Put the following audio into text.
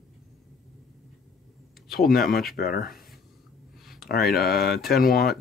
It's holding that much better. All right, 10 watt